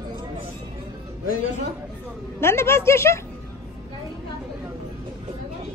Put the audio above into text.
¿Dónde vas, Joshua?